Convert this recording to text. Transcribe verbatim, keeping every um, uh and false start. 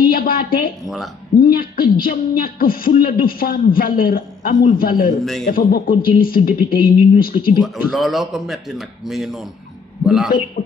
Yabaate. Voilà. Ñàkk jom, ñàkk fulla, du femme valeur, amul valeur. Mi ngi Dafa bokkoon ci liste député yi, ñu ñuus ko ci bitti. Looloo ko metti nag, mi ngi noonu, voilà.